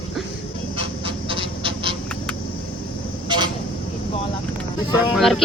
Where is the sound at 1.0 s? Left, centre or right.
Centre.